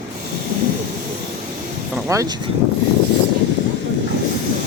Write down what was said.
Трамвайчик.